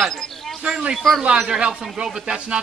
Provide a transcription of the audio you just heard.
Certainly fertilizer helps them grow, but that's not